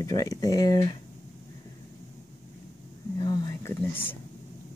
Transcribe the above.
Right there. Oh my goodness.